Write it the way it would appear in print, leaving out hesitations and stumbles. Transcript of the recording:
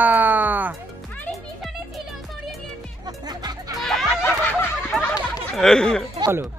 বলো।